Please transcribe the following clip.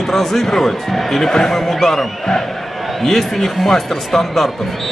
Разыгрывать или прямым ударом? Есть у них мастер стандартов.